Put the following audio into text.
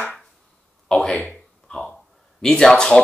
OK，好，你只要抽。